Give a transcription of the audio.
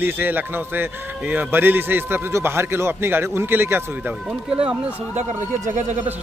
से, लखनऊ से, बरेली से, इस तरफ से जो बाहर के लोग अपनी गाड़ी, उनके लिए क्या सुविधा हुई? उनके लिए हमने सुविधा कर रखी है, जगह जगह पे।